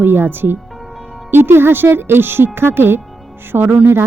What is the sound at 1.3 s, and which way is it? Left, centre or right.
A woman's voice, right.